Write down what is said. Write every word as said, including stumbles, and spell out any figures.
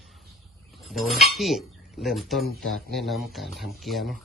โดยที่เริ่มต้นจากแนะนำการทำเกียร์เนาะ